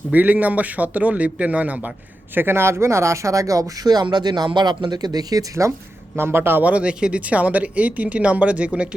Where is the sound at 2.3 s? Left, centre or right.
Right.